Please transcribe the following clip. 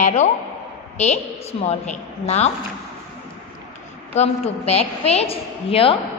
Arrow, A small a. Now come to back page. Here.